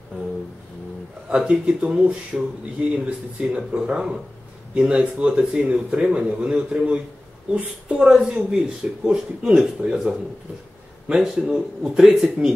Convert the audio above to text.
А тільки тому, що є інвестиційна програма, і на експлуатаційне утримання вони отримують у 100 разів більше коштів, ну не в 100, я загнув трошки, менше, ну у 30 мінімум.